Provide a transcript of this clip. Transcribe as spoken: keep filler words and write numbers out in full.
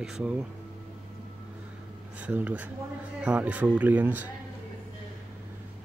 Full, filled with Hartlepoolians.